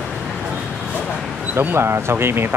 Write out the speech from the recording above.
Đúng là sau khi miền.